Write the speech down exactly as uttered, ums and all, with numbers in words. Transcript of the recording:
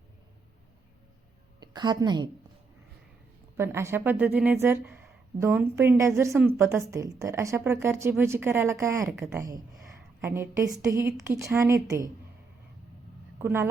खात नाहीत. पण अशा पद्धतीने जर दोन पेंड्या जर संपत असतील तर अशा प्रकारची भजी करायला काय हरकत आहे आणि टेस्टही इतकी छान येते. कुणाला.